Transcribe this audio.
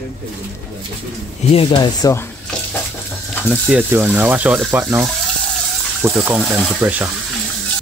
Yeah guys, so I'm gonna stay tuned. I wash out the pot now. Put the conch them to pressure.